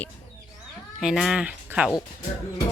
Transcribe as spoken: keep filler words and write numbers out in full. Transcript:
ให้หน้าเขา